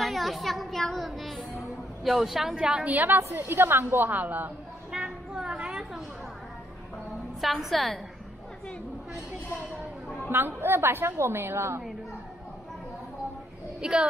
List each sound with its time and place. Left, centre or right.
0.0 s a child's voice: centre
2.9 s a woman's voice: right
3.2 s a woman's voice: right
4.9 s a sound: centre
7.3 s a woman's voice: centre
10.3 s a woman's voice: right
13.7 s speech: centre